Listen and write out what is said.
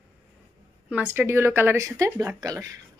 Mustard yellow কালারের সাথে black colour.